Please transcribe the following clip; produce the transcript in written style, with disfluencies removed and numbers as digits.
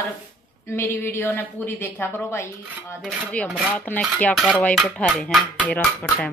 मेरी वीडियो ने पूरी देखा करो भाई। देखो जी, हम रात ने क्या कार्रवाई बैठा रहे हैं, ये रात का टाइम।